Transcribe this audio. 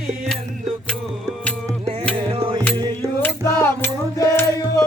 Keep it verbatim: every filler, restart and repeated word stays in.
ఎందుకు? నేను ఈ యుద్ధమును చేయు.